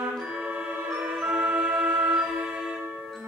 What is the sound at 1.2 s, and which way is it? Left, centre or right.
Music, centre.